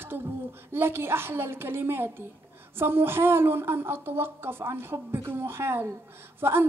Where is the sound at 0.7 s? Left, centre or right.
Right.